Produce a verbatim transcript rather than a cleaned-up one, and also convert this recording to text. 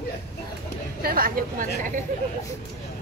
Thế bà giật mình này.